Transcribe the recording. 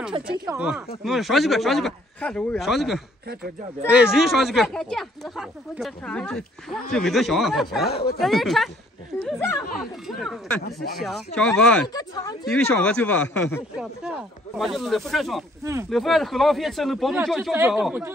哦，弄上几个，上几个，上几个，哎，人上几个。这味道香啊！香不？因为香我走吧。把这来福山上，来福山后浪费吃，能保住脚脚啊。